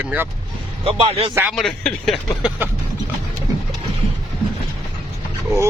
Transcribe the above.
ครับ ก็บ้านเหลือสามมาเลยเนี่ย โอ้